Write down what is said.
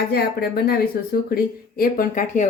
આજે આપણે બનાવીશું સુખડી, એ પણ કાઠિયાવાડી.